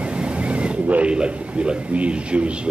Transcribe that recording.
Way, like we Jews.